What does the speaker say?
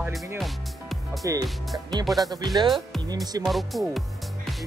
Aluminium. Okey, ni potato peeler, ini mesin maruku.